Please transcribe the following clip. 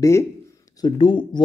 Day. So do.